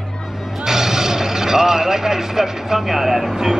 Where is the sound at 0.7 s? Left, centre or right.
Centre.